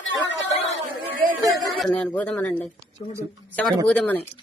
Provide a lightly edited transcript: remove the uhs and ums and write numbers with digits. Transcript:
నేను బూదమ్మనండి, చెమట బూదమ్మని.